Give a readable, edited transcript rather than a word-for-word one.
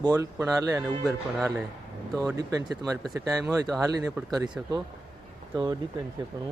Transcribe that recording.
Bolt પણ હાલે અને ઉબેર પણ હાલે. તો ડિપેન્ડ છે, તમારી પાસે ટાઈમ હોય તો હાલીને પણ કરી શકો, તો ડિપેન્ડ છે. પણ હું.